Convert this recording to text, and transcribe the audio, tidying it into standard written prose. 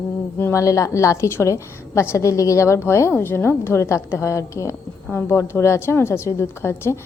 মানে লাথি ছোড়ে, বাচ্চাদের লেগে যাওয়ার ভয়ে ওই জন্য ধরে থাকতে হয় আর কি। আমার বর ধরে আছে, আমার শাশুড়ি দুধ খাওয়াচ্ছে।